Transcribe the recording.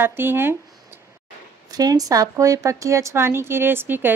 आती हैं। फ्रेंड्स, आपको ये पक्की अछवानी की रेसिपी कैसी